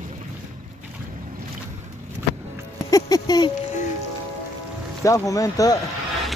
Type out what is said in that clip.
Sia moment.